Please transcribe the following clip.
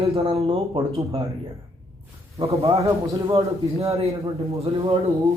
ముసలితనంలో పడుచు భార్య. ఒక బాగా ముసలివాడు, పిసినారి అయినటువంటి ముసలివాడు.